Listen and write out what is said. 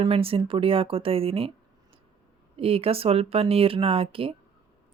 ಮೆಣಸಿನ ಪುಡಿ ಹಾಕೋತಾ ಇದ್ದೀನಿ. ಈಗ ಸ್ವಲ್ಪ ನೀರನ್ನ ಹಾಕಿ.